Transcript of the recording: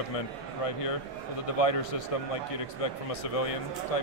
Right here with a divider system like you'd expect from a civilian type.